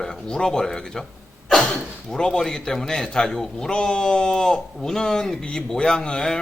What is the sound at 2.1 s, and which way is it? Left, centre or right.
A man's voice, centre.